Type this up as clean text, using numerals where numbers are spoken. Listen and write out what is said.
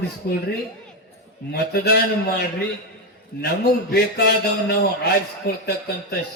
ಮೂಡಿಸ್ಕೊಳ್ರಿ, ಮತದಾನ ಮಾಡ್ರಿ. ನಮಗ್ ಬೇಕಾದವ್ ನಾವು ಆರಿಸ್ಕೊಳ್ತಕ್ಕಂಥ.